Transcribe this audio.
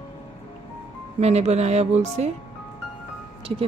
मैंने बनाया वूल से, ठीक है।